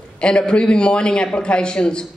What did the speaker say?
And approving mining applications.